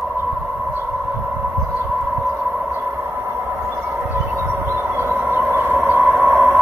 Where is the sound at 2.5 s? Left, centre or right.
Right.